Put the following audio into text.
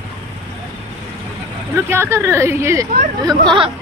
लोग क्या कर रहे हैं ये?